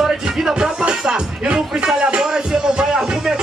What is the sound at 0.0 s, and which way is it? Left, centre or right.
Music, centre.